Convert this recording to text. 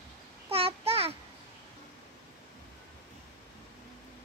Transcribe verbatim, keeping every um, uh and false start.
Tata.